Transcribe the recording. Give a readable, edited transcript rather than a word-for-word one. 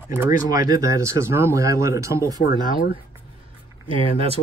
And the reason why I did that is because normally I let it tumble for an hour, and that's what